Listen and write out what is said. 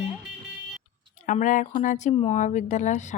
আমরা এখন আছি মহাবিদ্যালয়ের।